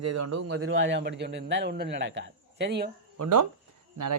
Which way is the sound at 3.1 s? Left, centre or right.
Right.